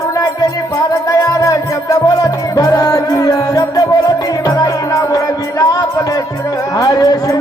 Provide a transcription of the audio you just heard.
केली फार तयार, शब्द बोलती बराजिया. शब्द बोलती बराईना उडविला आपले शिर. अरे.